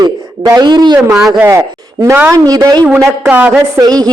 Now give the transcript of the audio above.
தைரியமாக நான் இதை உனக்காக செய்கிறேன்.